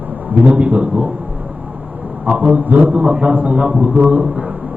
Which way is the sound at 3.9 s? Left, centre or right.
Right.